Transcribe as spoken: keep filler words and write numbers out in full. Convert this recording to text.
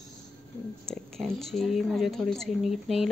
देखें जी, मुझे थोड़ी सी नीट नहीं।